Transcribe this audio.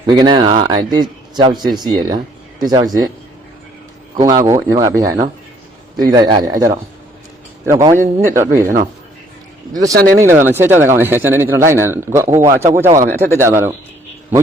ဝေကနန်းကအဲ168ရှိရဗျာ။168 95ကိုညီမကပေးရနော်တွေ့လိုက်အဲ့ဒါအဲ့ကြတော့ကျွန်တော်ခေါင်းချင်းနှစ်တော့တွေ့တယ်နော်။ဒီရှန်နေနေလည်းတော့ဆဲကြောက်တယ်ကောင်းတယ်ရှန်နေနေကျွန်တော်လိုက်နေဟိုဟာ6 9 6ကအထက်တက်ကြသွားတော့။